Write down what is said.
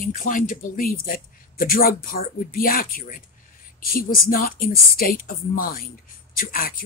Inclined to believe that the drug part would be accurate. He was not in a state of mind to